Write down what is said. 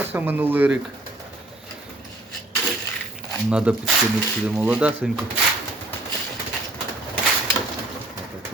Минулий рік. Надо підкинути сюди молодесеньку.